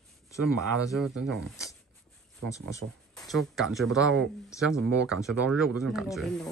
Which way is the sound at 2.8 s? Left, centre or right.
Right.